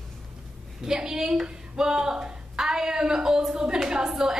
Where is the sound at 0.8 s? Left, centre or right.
Centre.